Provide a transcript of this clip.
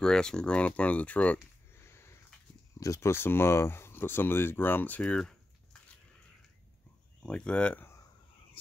Grass from growing up under the truck. Just put some of these grommets here like that.